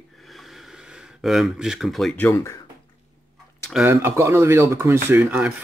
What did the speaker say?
Just complete junk. I've got another video coming soon. I've